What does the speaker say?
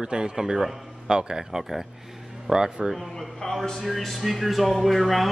Everything's gonna be right. Okay, okay. Rockford. Going with Power Series speakers all the way around.